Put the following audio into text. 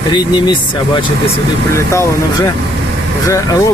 Рідні місця, бачите, сюди прилітало, але вже.